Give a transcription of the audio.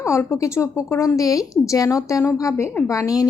অল্প কিছু উপকরণ দিয়েই যেন তেনভাবে বানিয়ে।